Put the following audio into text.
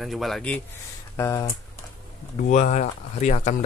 Coba lagi 2 hari yang akan.